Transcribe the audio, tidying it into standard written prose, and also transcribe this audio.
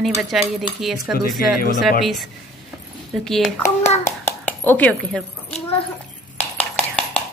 नहीं बचा। ये देखिए इसका दूसरा पीस। रुकिए, ओके ओके।